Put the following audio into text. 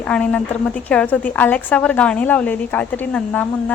आणि नंतर मग ती खेळत होती. अलेक्सावर गाणी लावलेली, काहीतरी नन्ना मुन्ना.